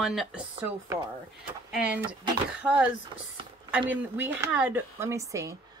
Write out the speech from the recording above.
So far. And because, I mean, we had, let me see.